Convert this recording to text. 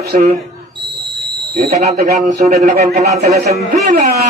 FC. Kita nantikan sudah dilakukan pelan saja 9.